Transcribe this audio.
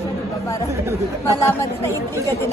Diba? Para malaman din, na-intriga din.